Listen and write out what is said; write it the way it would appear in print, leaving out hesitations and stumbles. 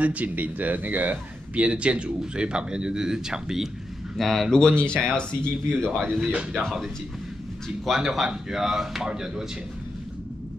是紧邻着那个别的建筑物，所以旁边就是墙壁。那如果你想要 city view 的话，就是有比较好的景观的话，你就要花比较多钱。